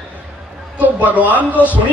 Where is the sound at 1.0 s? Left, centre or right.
Right.